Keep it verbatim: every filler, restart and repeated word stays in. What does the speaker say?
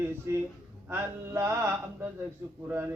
দিয়েছি। আল্লাহ, আমরা দেখছি কোরআন।